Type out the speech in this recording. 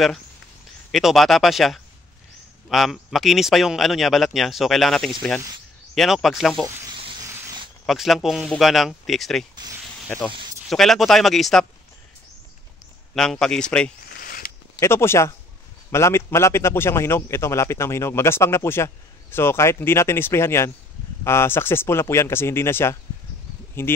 Ito, bata pa siya. Makinis pa yung ano niya, balat niya. So, kailangan natin isprayhan. Yan o, pags lang po. Pags lang pong buga ng TX3. Ito. So, kailan po tayo mag-i-stop ng pag-i-spray? Ito po siya. Malapit na po siyang mahinog. Ito, malapit na mahinog. Magaspang na po siya. So, kahit hindi natin isprayhan yan, successful na po yan kasi hindi na siya. Hindi